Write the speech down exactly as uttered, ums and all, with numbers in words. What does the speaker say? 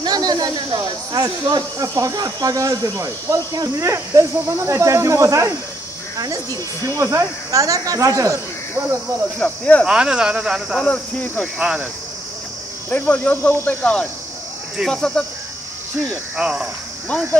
نہ نہ نہ نہ۔ پگاہ پگاہ دِمے۔ وَلہٕ کینٛہہ تیٚلہِ چھُو وَنان۔ تیٚلہِ دِمو سا۔ اہن حظ دِیِو۔ دِمو سا۔ آدھار کارڈ۔ رَٹ حظ۔ وَلہٕ حظ وَلہٕ حظ تی حظ۔ اہن حظ اہن حظ اہن حظ۔ وَلہٕ حظ ٹھیٖک حظ چھُ۔ اہن حظ۔ رٔٹِو حظ، یہِ حظ گوٚوُ تۄہہِ کارڈ۔ ستھ ستھ شیٖتھ۔ آ۔ وۄنۍ۔